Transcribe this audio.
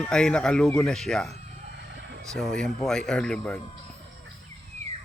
Ay nakalugo na siya. So, yan po ay early bird.